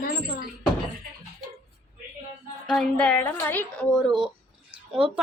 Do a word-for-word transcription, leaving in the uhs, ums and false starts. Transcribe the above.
இந்த இடம் மாதிரி ஒரு ஓப்பன்.